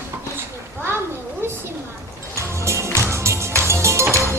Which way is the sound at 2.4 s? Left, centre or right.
Right.